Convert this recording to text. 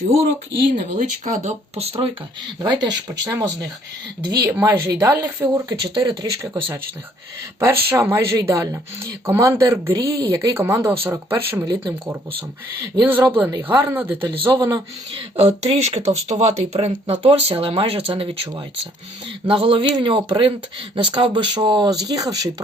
Фігурок і невеличка допостройка. Давайте ж почнемо з них. Дві майже ідеальних фігурки, чотири трішки косячних. Перша майже ідеальна. Командир Грі, який командував 41-м елітним корпусом. Він зроблений гарно, деталізовано, трішки товстуватий принт на торсі, але майже це не відчувається. На голові в нього принт, не сказав би, що з'їхавший.